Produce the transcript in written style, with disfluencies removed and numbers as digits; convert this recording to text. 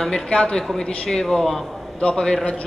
Mercato che, come dicevo, dopo aver raggiunto